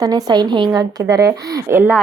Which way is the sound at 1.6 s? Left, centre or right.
Right.